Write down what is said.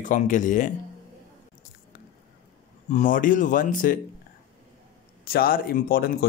Com के लिए module 1 से 4 इम्पोर्टेंट।